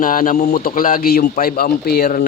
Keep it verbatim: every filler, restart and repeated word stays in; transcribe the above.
Na namumutok lagi yung five ampere.